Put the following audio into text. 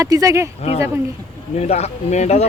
तिचा घे, तिचा पण घे. मेंढाचा.